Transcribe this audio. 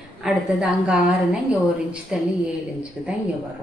அடுத்தது அங்கே 6னா இங்கே 1 இன்ச் தள்ளி 7 இன்ச்சுக்கு தான் இங்கே வரும்.